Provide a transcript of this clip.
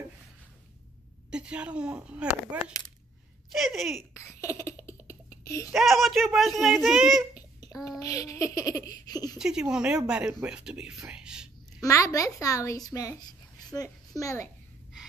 That y'all don't want her to brush? Chichi! Dad want you brushing their teeth? Chichi want everybody's breath to be fresh. My breath's always fresh. Smell it.